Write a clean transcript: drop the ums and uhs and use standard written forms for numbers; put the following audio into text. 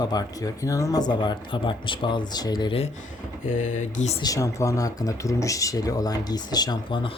Abartıyor. İnanılmaz abartmış bazı şeyleri. Giysi şampuanı hakkında, turuncu şişeli olan giysi şampuanı.